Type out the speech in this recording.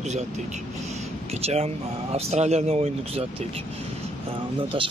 Kuzatdik. Kecha ham Avstraliyani o'yinini kuzatdik. Undan tashqari.